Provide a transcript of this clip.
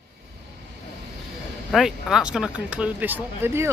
Right, and that's going to conclude this little video.